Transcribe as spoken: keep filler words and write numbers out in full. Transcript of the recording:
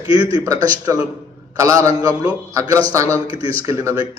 కీర్తి ప్రతిష్టలను కళారంగంలో అగ్రస్థానానికి తీసుకెళ్లిన వ్యక్తి.